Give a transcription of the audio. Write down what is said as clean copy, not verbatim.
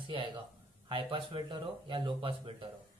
ही आएगा, high pass filter हो या लो पास फिल्टर हो।